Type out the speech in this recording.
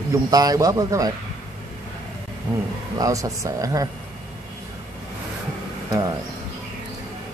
Dùng tay bóp đó các bạn. Lau sạch sẽ ha. Rồi.